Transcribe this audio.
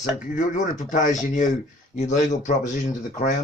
So you want to propose your legal proposition to the Crown?